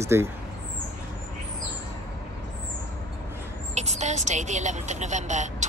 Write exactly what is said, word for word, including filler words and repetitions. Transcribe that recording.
Date? It's Thursday, the eleventh of November.